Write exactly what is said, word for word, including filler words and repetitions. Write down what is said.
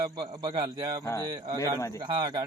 ब- बघाल ज्या म्हणजे अ, बेडमध्ये. गां- हा.